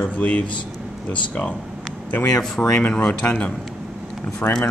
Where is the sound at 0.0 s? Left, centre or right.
Left.